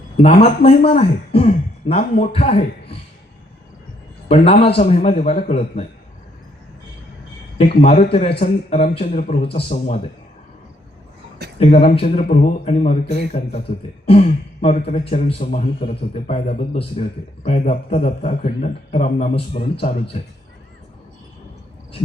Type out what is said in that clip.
नामात महिमा आहे, नाम मोठा आहे, पण नामाचा महिमा देवाला कळत नाही. एक मारुतीरायाचा रामचंद्र प्रभूचा संवाद आहे. एकदा रामचंद्र प्रभू आणि मारुतीराय एकांतात होते. मारुतीराय चरण संवाहन करत होते, पाय दाबत बसले होते. पाय दाबता दाबता अखंड रामनामस्मरण चालूच आहे.